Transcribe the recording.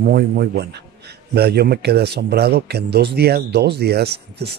Muy, muy buena. ¿Verdad? Yo me quedé asombrado que en 2 días, 2 días,